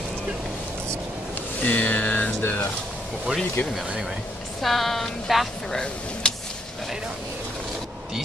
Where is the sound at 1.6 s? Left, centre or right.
Left.